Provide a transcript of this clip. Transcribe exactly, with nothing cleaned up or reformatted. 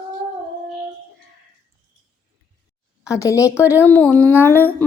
അതിലേക്കൊരു മൂന്ന് നാല്.